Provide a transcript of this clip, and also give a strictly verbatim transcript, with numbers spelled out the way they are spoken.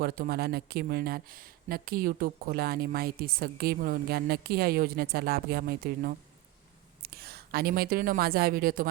तुम्हाला नक्की मिळणार. नक्की यूट्यूब खोला आणि माहिती सगळी मिळवून घ्या. नक्की ह्या योजनेचा लाभ घ्या मैत्रिणींनो. आणि मैत्रिणींनो, माझा हा व्हिडिओ तुम्हाला.